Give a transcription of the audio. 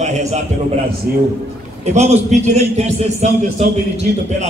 Vai rezar pelo Brasil. E vamos pedir a intercessão de São Benedito pela